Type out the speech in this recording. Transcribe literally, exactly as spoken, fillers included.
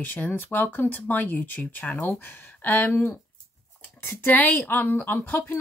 Welcome to my YouTube channel. Um, today I'm, I'm popping